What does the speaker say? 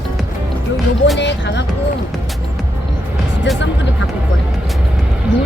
요번에 가갖고 진짜 선크림 바꿀 거예요.